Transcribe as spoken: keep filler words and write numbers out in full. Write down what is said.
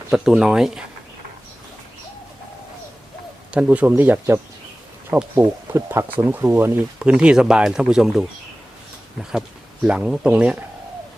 ประตูน้อย ท่านผู้ชมที่อยากจะ ชอบปลูกพืชผักสวนครัวนี่พื้นที่สบายท่านผู้ชมดู นะครับ หลังตรงเนี้ย